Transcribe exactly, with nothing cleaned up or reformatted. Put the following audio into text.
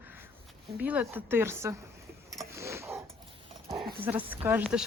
Біле та тирса. А ти зараз скажете, що